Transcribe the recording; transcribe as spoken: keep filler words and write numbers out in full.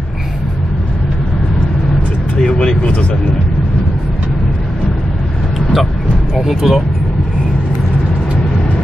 絶対横に行こうとされない。いた。あ、本当だ。